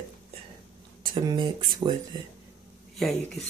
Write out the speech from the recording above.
To mix with it. Yeah, you can.